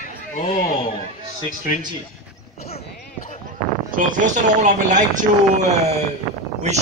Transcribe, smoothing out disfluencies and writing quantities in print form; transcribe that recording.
Oh, 6:20. So first of all, I would like to wish